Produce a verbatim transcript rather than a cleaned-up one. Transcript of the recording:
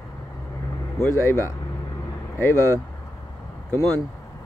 Where's Ava? Ava, come on.